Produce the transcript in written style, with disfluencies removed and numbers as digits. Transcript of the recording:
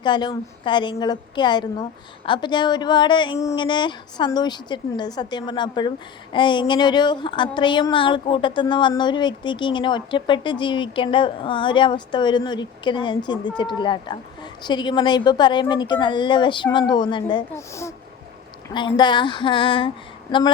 കാലവും കാര്യങ്ങളൊക്കെ ആയിരുന്നു. അപ്പോൾ ഞാൻ ഒരുപാട് ഇങ്ങനെ സന്തോഷിച്ചിട്ടുണ്ട് സത്യം പറഞ്ഞാൽ. അപ്പോഴും ഇങ്ങനെ ഒരു അത്രയും ആൾക്കൂട്ടത്തിൽ നിന്ന് വന്ന ഒരു വ്യക്തിക്ക് ഇങ്ങനെ ഒറ്റപ്പെട്ട് ജീവിക്കേണ്ട ഒരവസ്ഥ വരുമെന്ന് ഒരിക്കലും ഞാൻ ചിന്തിച്ചിട്ടില്ല കേട്ടോ. ശരിക്കും പറഞ്ഞാൽ ഇപ്പോൾ പറയുമ്പോൾ എനിക്ക് നല്ല വിഷമം തോന്നുന്നുണ്ട്. എന്താ നമ്മൾ.